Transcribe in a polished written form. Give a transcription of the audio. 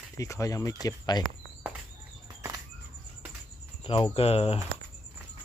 ที่เขายังไม่เก็บไป เราก็